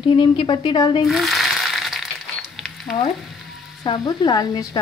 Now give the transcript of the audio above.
मीठी नीम की पत्ती डाल देंगे और साबुत लाल मिर्च।